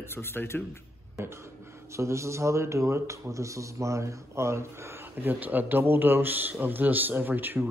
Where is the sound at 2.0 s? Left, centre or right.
Right.